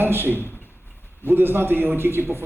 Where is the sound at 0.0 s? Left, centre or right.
Right.